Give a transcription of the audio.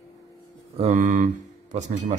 Was mich immer